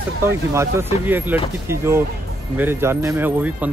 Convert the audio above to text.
सकता हूँ हिमाचल से भी एक लड़की थी जो मेरे जानने में, वो भी।